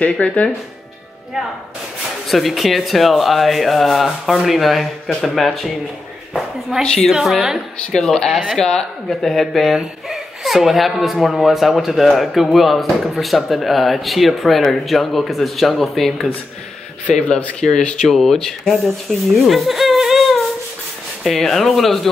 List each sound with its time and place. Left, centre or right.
0.2 s speech: left
2.2 s speech: centre
7.9 s speech: centre
17.6 s speech: centre
19.4 s a sound: centre
21.2 s speech: centre